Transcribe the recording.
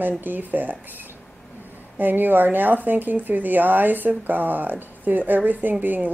And defects. And you are now thinking through the eyes of God, through everything being